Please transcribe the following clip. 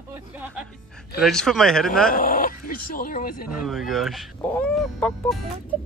Oh my gosh. Did I just put my head in that? Oh, your shoulder was in it. Oh my gosh.